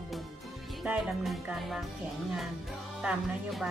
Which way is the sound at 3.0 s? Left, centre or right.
Centre.